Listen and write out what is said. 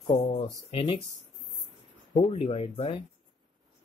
Cos nx whole divide by.